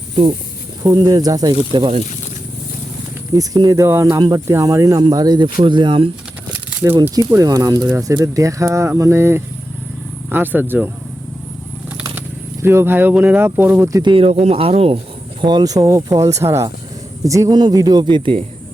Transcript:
একটু ফোন দিয়ে যাচাই করতে পারেন। স্ক্রিনে দেওয়া নাম্বারটি আমারই নাম্বার। এই যে ফজলি আম দেখুন কি পরিমাণ আম ধরে আছে, এটা দেখা মানে আশ্চর্য। প্রিয় ভাই বোনেরা, পরবর্তীতে এরকম আরও ফল সহ ফল ছাড়া যে কোনো ভিডিও পেতে।